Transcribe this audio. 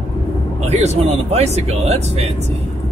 Well, here's one on a bicycle. That's fancy.